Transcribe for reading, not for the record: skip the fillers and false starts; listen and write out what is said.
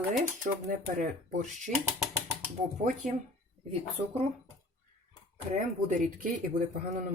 Але щоб не переборщити, бо потім від цукру крем буде рідкий і буде погано.